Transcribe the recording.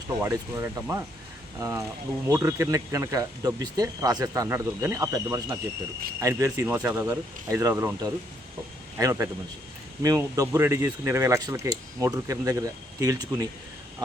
వాడేసుకున్నాడంటమ్మా, నువ్వు మోటార్ కిరణ్ కనుక డబ్బు ఇస్తే రాసేస్తా అన్నాడు దుర్గని ఆ పెద్ద మనిషి నాకు చెప్పారు. ఆయన పేరు శ్రీనివాస్ యాదవ్ గారు, హైదరాబాద్లో ఉంటారు. ఆయన పెద్ద మనిషి. మేము డబ్బు రెడీ చేసుకుని 20 లక్షలకే మోటార్ కిరణ్ దగ్గర తేల్చుకుని.